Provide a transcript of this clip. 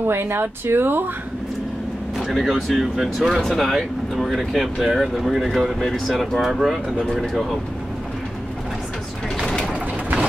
Way now to? We're going to go to Ventura tonight, and we're going to camp there, and then we're going to go to maybe Santa Barbara, and then we're going to go home. Just go straight.